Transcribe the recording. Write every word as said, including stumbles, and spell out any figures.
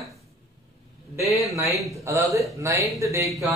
டே ninth, அதாவது ninth டேக்கான.